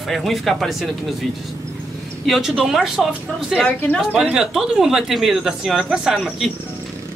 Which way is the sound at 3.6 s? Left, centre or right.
Left.